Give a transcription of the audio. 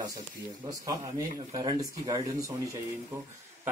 सकती है। बस हमें पेरेंट्स की गाइडेंस होनी चाहिए इनको।